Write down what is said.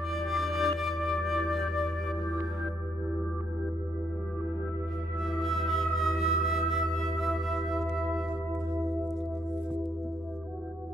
(no speech)